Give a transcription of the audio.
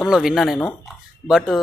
విన్నా నేను, బట్.